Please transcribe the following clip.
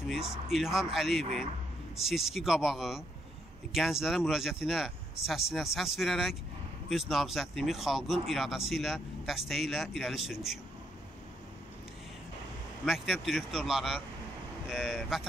İlham Əliyevin seçki qabağı gənclərə müraciətinə, səsinə səs verərək öz namizədliyimi xalqın iradəsi ilə, dəstəyi ilə irəli sürmüşəm. Məktəb direktorları, vətən.